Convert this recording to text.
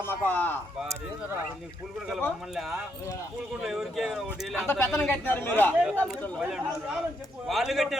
మాకు. పూలుకుంట మమ్మల్ని పూలుకుంట ఎవరికి ఒకటి అంత పెత్తనం కట్టినారు మీరు. వాళ్ళు కట్టారు.